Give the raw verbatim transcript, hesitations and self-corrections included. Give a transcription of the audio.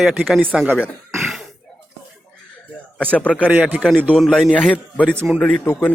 या ठिकाणी सांगाव्यात. अशा प्रकारे या ठिकाणी दोन लाईनी आहेत. बरीच मंडळी टोकन.